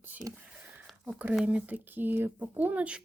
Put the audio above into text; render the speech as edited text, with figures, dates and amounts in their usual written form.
Ці окремі такі пакуночки.